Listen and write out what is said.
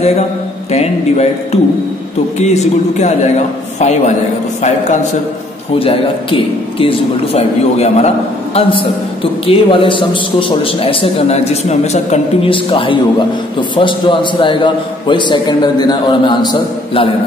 जाएगा 10 डिवाइड 2, तो k is equal to क्या आ जाएगा, 5 आ जाएगा। तो 5 का आंसर हो जाएगा k, k is equal to 5, ये हो गया हमारा आंसर। तो k वाले सम्स को सॉल्यूशन ऐसे करना है जिसमें हमेशा कंटिन्यूअस का ही होगा। तो फर्स्ट जो आंसर आएगा वही सेकंड में देना और हमें आंसर ला लेना।